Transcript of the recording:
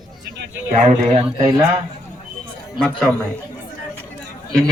ಯಾವುದೇ ಅಂಕ ಇಲ್ಲ. ಮತ್ತೊಮ್ಮೆ.